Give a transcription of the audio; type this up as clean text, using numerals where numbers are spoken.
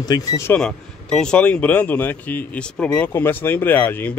Tem que funcionar. Então só lembrando, né, que esse problema começa na embreagem.